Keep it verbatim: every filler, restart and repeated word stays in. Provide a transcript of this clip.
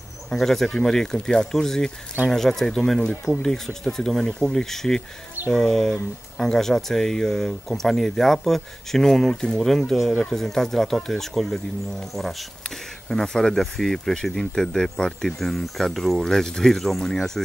Angajații ai Primăriei Câmpia Turzii, angajații ai domeniului public, societății domeniului public și uh, angajații ai uh, companiei de apă și, nu în ultimul rând, uh, reprezentați de la toate școlile din uh, oraș. În afară de a fi președinte de partid în cadrul Let's Do It România, să